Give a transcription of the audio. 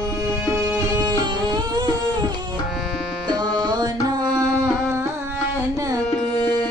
तो नानक।